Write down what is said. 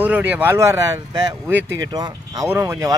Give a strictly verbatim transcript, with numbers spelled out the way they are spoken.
அவருடைய வாழ்வாதாரத்தை உயர்த்திக்கிட்டும் அவரும் கொஞ்சம்.